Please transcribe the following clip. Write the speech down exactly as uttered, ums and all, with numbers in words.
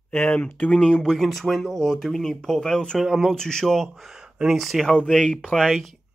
Um, do we need Wigan to win or do we need Port Vale to win? I'm not too sure. I need to see how they play.